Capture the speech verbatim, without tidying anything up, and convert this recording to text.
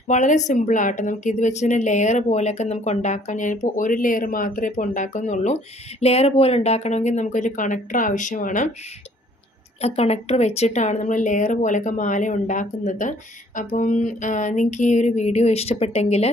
വളരെ സിമ്പിളായിട്ട് നമുക്കിത് വെച്ച് തന്നെ ലെയർ പോലെയൊക്കെ നമുക്ക് ഉണ്ടാക്കാം. ഞാനിപ്പോൾ ഒരു ലെയർ മാത്രമേ ഇപ്പോൾ ഉണ്ടാക്കുന്നുള്ളൂ. ലെയർ പോലെ ഉണ്ടാക്കണമെങ്കിൽ നമുക്കൊരു കണക്ടർ ആവശ്യമാണ്. ആ കണക്ടർ വെച്ചിട്ടാണ് നമ്മൾ ലെയർ പോലെയൊക്കെ മാല ഉണ്ടാക്കുന്നത്. അപ്പം നിങ്ങൾക്ക് ഈ ഒരു വീഡിയോ ഇഷ്ടപ്പെട്ടെങ്കിൽ.